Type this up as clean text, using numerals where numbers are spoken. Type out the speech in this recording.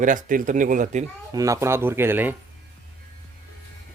वगैरे असतील तर निघून जातील, म्हणून आपण हा धूर केलेला आहे.